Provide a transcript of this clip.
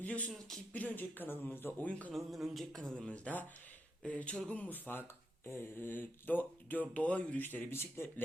Biliyorsunuz ki bir önceki kanalımızda, oyun kanalından önceki kanalımızda çılgın mutfak, doğa yürüyüşleri, bisikletle.